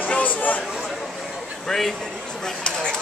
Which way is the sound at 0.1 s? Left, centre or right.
Left.